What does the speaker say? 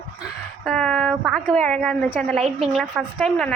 பார்க்கவே அழகாக இருந்துச்சு அந்த லைட்னிங்லாம். ஃபஸ்ட் டைம் நான்.